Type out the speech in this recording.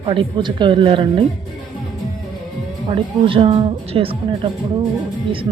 పడి పూజకి వెళ్ళారండి. పడి పూజ చేసుకునేటప్పుడు తీసిన.